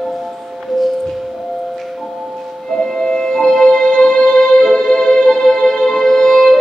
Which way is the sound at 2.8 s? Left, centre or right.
Centre.